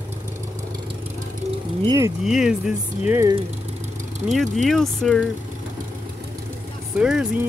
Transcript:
Meu Deus do céu. Meu Deus, sir. Sirzinho.